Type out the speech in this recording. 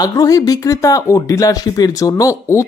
আগ্রহী বিক্রেতা ও ডিলারশিপের জন্য।